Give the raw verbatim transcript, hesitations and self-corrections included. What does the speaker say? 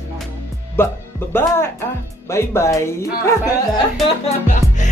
Ba bye bye. Ah, bye bye. Ah, bye bye.